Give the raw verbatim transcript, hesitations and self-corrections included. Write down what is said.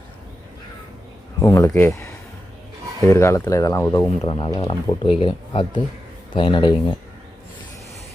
உங்களுக்கு எதிர்காலத்தில் இதெல்லாம் உதவுன்றனால அதெல்லாம் போட்டு வைக்கிறேன். பார்த்து பயனடையுங்க.